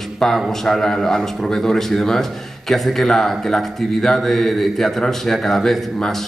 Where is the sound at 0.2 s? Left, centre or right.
Centre.